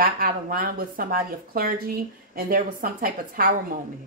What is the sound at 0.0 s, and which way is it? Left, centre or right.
Speech, right.